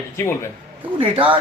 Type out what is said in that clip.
কি বলবেন? দেখুন, এটা।